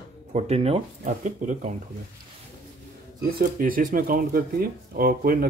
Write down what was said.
14 note आपके पूरे count हो गए। ये सिर्फ पीसेस में काउंट करती है और कोई न।